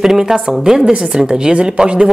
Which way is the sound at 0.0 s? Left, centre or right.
Centre.